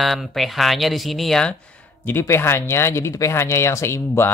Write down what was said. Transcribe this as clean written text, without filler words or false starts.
pH-nya di sini ya. Jadi pH-nya yang seimbang.